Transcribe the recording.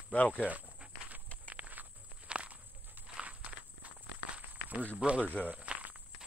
Battle Cat. Where's your brothers at?